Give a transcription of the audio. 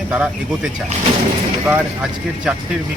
তারা এগোতে চায়। এবার আজকের 4টের।